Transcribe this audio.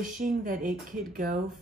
Wishing that it could go.